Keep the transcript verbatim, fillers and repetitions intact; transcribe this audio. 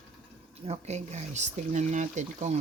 Okay guys, tignan natin kung